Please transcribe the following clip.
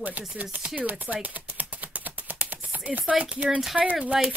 What this is too. It's like your entire life.